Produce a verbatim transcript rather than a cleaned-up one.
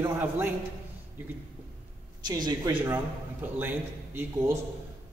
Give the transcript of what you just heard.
You don't have length, you could change the equation around and put length equals.